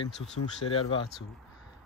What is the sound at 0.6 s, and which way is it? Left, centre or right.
Speech, left.